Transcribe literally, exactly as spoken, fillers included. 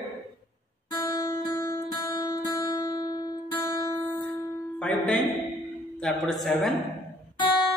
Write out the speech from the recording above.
Five time, তারপরে seven.